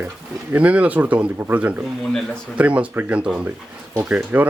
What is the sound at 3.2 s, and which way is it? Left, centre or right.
Speech, centre.